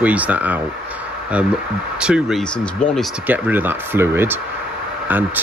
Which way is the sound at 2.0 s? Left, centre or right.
Centre.